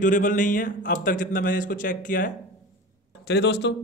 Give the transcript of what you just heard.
Durable नहीं है अब तक जितना मैंने इसको चेक किया है। चलिए दोस्तों।